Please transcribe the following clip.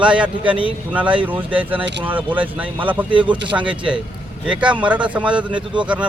मला या ठिकाणी कुणालाही रोष द्यायचा नाही, कुणाला बोलायचं नाही. मला फक्त एक गोष्ट सांगायची आहे, एका मराठा समाजाचं नेतृत्व करणारा.